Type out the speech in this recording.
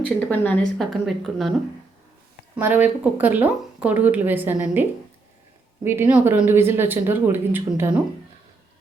చింతపండు నానేసి పక్కన పెట్టుకున్నాను. మరోవైపు కుక్కర్లో కోడిగుడ్లు వేసానండి. వీటిని ఒక 2 విజిల్లు వచ్చేంత వరకు ఉడికించుకుంటాను.